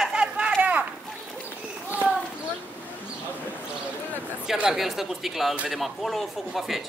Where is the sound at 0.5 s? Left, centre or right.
Right.